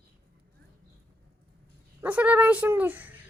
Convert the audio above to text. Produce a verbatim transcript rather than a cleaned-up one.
Mesela ben şimdi.